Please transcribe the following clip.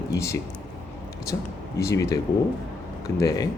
20. 그쵸? 20이 되고, 근데